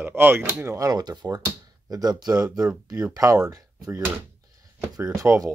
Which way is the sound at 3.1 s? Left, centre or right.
Right.